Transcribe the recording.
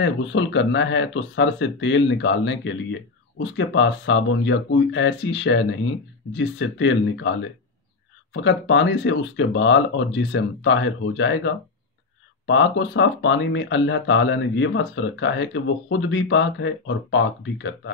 गुस्ल करना है तो सर से तेल निकालने के लिए उसके पास साबुन या कोई ऐसी शय नहीं जिससे तेल निकाले, फ़कत पानी से उसके बाल और जिस्म ताहिर हो जाएगा। पाक और साफ पानी में अल्लाह ताला ने ये वस्फ रखा है कि वो ख़ुद भी पाक है और पाक भी करता है।